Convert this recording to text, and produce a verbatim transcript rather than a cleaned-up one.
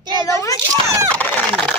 tres, dos, uno, ya.